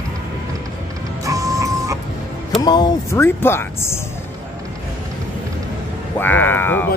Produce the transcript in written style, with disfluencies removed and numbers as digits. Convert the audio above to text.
Come on, 3 pots. Wow.